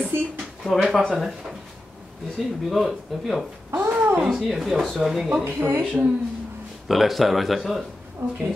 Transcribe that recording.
See? No, very fast, eh? You see below a bit of. Oh. Can you see a bit of swelling and inflammation? The left side, right side. So, okay.